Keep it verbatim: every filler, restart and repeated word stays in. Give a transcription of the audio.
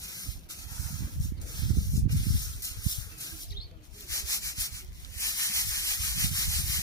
(no speech)